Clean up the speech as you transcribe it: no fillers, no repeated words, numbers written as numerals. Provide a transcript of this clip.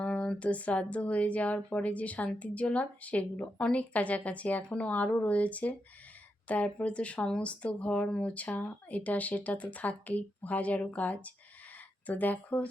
তো শ্রাদ্ধ হয়ে যাওয়ার পরে যে শান্তির জল হবে সেগুলো অনেক কাছাকাছি, এখনও আরও রয়েছে। তারপরে তো সমস্ত ঘর মোছা, এটা সেটা তো থাকেই, হাজারো কাজ। তো দেখো।